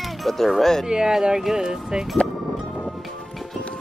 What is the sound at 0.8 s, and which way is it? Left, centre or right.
Speech, right.